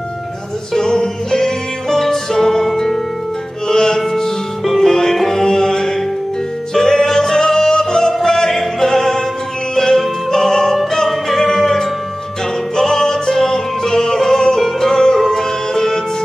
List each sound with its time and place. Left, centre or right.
0.7 s music: centre
3.6 s music: centre
8.5 s music: centre